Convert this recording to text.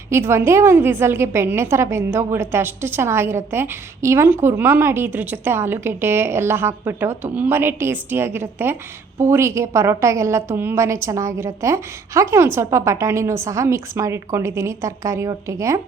ಇದು ಒಂದೇ ಒಂದು ವಿಸಲ್ಗೆ ಬೆಣ್ಣೆ ಥರ ಬೆಂದೋಗ್ಬಿಡುತ್ತೆ, ಅಷ್ಟು ಚೆನ್ನಾಗಿರುತ್ತೆ. ಈವನ್ ಕುರ್ಮಾ ಮಾಡಿ ಇದ್ರ ಜೊತೆ ಆಲೂಗೆಡ್ಡೆ ಎಲ್ಲ ಹಾಕ್ಬಿಟ್ಟು ತುಂಬಾ ಟೇಸ್ಟಿಯಾಗಿರುತ್ತೆ. ಪೂರಿಗೆ, ಪರೋಟಾಗೆಲ್ಲ ತುಂಬಾ ಚೆನ್ನಾಗಿರುತ್ತೆ. ಹಾಗೆ ಒಂದು ಸ್ವಲ್ಪ ಬಟಾಣಿನೂ ಸಹ ಮಿಕ್ಸ್ ಮಾಡಿಟ್ಕೊಂಡಿದ್ದೀನಿ ತರಕಾರಿ ಒಟ್ಟಿಗೆ.